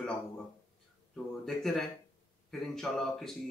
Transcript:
Vlog होगा, तो देखते रहें। फिर इंशाल्लाह किसी।